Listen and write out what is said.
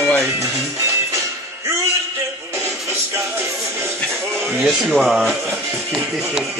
Away. Yes, you are.